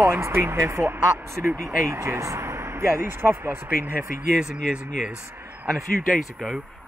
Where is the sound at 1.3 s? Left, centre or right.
Right.